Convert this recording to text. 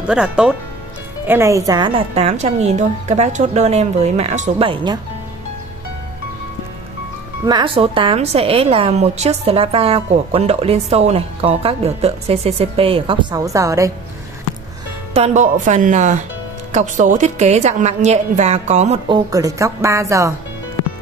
Rất là tốt. Em này giá là 800.000 thôi. Các bác chốt đơn em với mã số 7 nhá. Mã số 8 sẽ là một chiếc Slava của quân đội Liên Xô này, có các biểu tượng CCCP ở góc 6 giờ đây. Toàn bộ phần cọc số thiết kế dạng mạng nhện và có một ô cửa lịch góc 3 giờ.